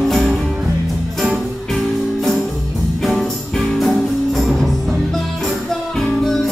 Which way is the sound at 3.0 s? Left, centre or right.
Centre.